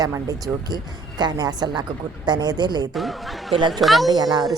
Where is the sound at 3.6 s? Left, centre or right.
Right.